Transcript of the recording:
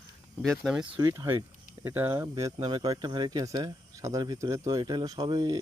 ভিয়েতনামি sweet white, এটা ভিয়েতনামে কয়েকটা ভ্যারাইটি আছে সাদার ভিতরে। তো এটা হলো সবই।